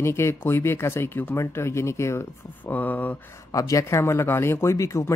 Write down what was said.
यानी कि कोई भी एक ऐसा इक्विपमेंट, यानी कि आप जैक हैमर लगा लें, कोई भी इक्विपमेंट।